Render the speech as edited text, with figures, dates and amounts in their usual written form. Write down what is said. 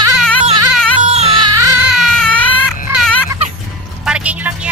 Parking lang yan.